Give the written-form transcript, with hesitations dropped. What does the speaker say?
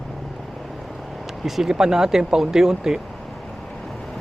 Isikipan natin paunti-unti.